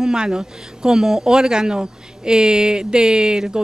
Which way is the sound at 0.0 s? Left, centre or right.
Centre.